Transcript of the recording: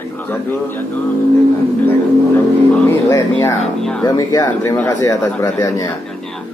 Jadul dengan teknologi milenial. Demikian, terima kasih atas perhatiannya.